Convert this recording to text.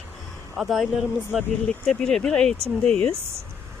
Adaylarımızla birlikte birebir eğitimdeyiz.